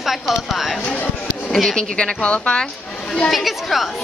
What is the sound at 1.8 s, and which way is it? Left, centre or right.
Speech, left.